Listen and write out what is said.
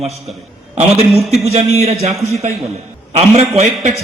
করে। আমাদের মূর্তি পূজা নিয়ে এরা যা খুশি তাই বলে। আমরা কয়েকটা।